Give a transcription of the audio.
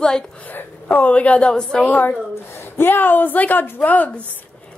Like, oh my god, that was so hard. Yeah, I was like on drugs.